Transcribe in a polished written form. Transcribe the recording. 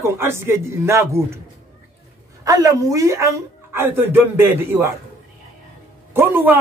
Kon arsikeeji ɗi naa gootum. Allah muuyi an aɗa ton jombeede iwaa ɗo. Ko ɗum.